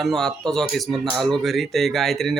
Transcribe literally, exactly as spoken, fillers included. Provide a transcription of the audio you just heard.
आत्ताच ऑफिसमधून आलो घरी. ते गायत्रीने.